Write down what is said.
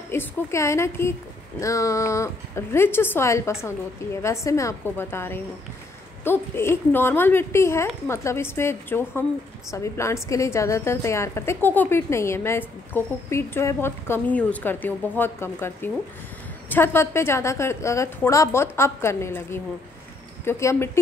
इसको क्या है ना कि रिच सॉइल पसंद होती है, वैसे मैं आपको बता रही हूँ। तो एक नॉर्मल मिट्टी है, मतलब इसमें जो हम सभी प्लांट्स के लिए ज़्यादातर तैयार करते हैं, कोकोपीट नहीं है। मैं कोकोपीट जो है बहुत कम ही यूज़ करती हूँ, बहुत कम करती हूँ। छत वत पे ज़्यादा कर, अगर थोड़ा बहुत अब करने लगी हूँ, क्योंकि अब मिट्टी।